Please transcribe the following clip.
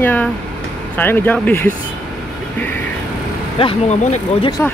Saya ngejar bis. Ya mau nggak mau naik Gojek lah.